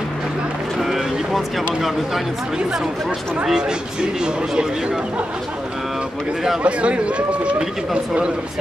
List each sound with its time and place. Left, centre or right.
0.7 s a sound: centre
3.4 s speech: centre
6.6 s speech: right